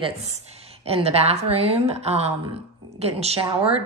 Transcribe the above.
That's in the bathroom getting showered.